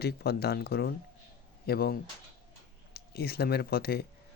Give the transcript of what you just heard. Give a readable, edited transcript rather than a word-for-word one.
পথ দান করুন এবং ইসলামের পথে।